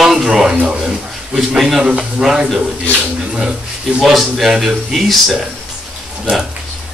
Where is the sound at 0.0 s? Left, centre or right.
Centre.